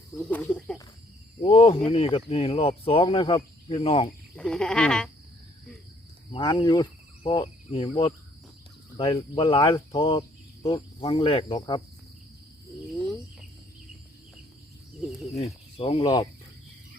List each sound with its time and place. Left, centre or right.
0.2 s frog: centre
1.4 s speech: left
4.4 s frog: centre
6.3 s speech: left
15.8 s speech: left